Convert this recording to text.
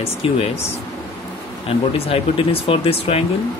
SQS. And what is hypotenuse for this triangle?